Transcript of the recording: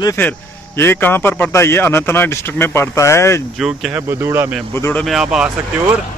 फिर ये कहाँ पर पड़ता है? ये अनंतनाग डिस्ट्रिक्ट में पड़ता है, जो क्या है बदौड़ा में। बदौड़ा में आप आ सकते हो और।